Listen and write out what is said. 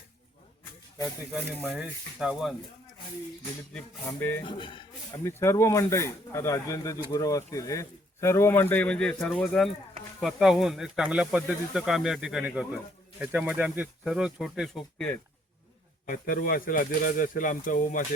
त्या ठिकाणी महेश सावंत, दिलीपजी खांबे, आम्ही सर्व मंडळी, राजेंद्रजी गुरव असतील, हे सर्व मंडळी म्हणजे सर्वजण स्वतःहून एक चांगल्या पद्धतीचं काम या ठिकाणी करतोय. त्याच्यामध्ये आमचे सर्व छोटे सोबती आहेत, अथर्व असेल, अधिराज असेल, आमचा ओम असेल.